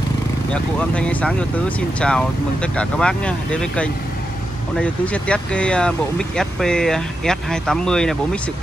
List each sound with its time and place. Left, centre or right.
0.5 s speech: centre